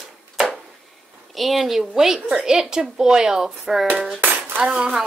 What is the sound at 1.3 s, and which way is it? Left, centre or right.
A woman's voice, centre.